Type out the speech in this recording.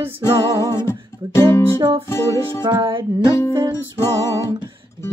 Long. Forget your foolish pride, nothing's wrong.